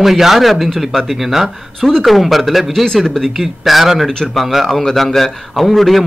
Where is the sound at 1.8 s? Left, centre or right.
Centre.